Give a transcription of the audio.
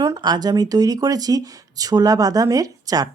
আজ আমি তৈরি করেছি ছোলা বাদামের চাট।